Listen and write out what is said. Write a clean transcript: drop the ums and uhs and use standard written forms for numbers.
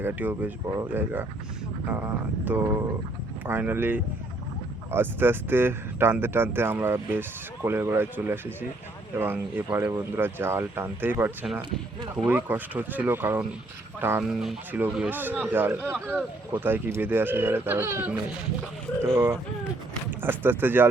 জায়গাটিও বেশ বড় জায়গা। তো ফাইনালি আস্তে আস্তে টানতে টানতে আমরা বেশ কোলের গোড়ায় চলে এসেছি এবং এপারে বন্ধুরা জাল টানতেই পারছে না, খুবই কষ্ট হচ্ছিল, কারণ টান ছিল বেশ, জাল কোথায় কি বেঁধে আসে জালে তারও ঠিক নেই। তো আস্তে আস্তে জাল।